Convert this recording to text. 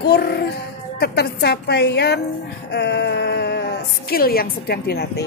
Ukur ketercapaian skill yang sedang dilatih.